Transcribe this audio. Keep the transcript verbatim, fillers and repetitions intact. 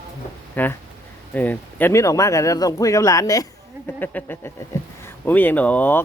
ฮะ เออแอดมินออกมากันต้องคุยกับหลานเด้ บ่มีหยังดอก